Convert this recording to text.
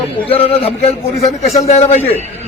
पुजाऱ्यांना धमक्या पोलिसांनी कशाला द्यायला पाहिजे?